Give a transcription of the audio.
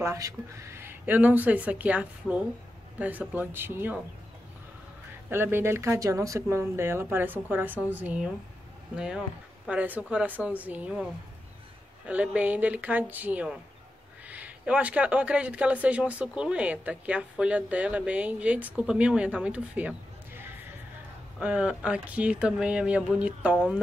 Plástico. Eu não sei se aqui é a flor dessa plantinha, ó. Ela é bem delicadinha, eu não sei como é o nome dela. Parece um coraçãozinho, né, ó. Parece um coraçãozinho, ó. Ela é bem delicadinha, ó. Eu acredito que ela seja uma suculenta, que a folha dela é bem... Gente, desculpa, minha unha tá muito feia. Aqui também a minha bonitona.